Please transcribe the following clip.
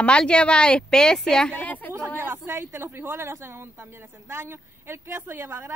Tamal lleva especias. La pupusa lleva aceite, los frijoles le hacen a uno también le hacen daño, el queso lleva grasa.